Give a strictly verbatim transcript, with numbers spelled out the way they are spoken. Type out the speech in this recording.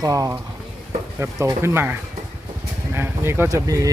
ก็ เติบโตขึ้นมานะฮะนี่ก็จะมี